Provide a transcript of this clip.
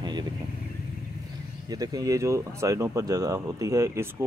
ये देखें, ये जो साइडों पर जगह होती है इसको।